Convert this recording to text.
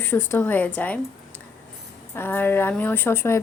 সুস্থ হয়ে যায়। আর আমিও সবসময়।